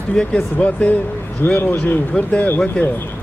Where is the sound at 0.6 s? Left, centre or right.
Left.